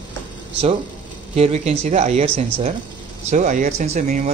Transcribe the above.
So here we can see the IR sensor. So IR sensor main.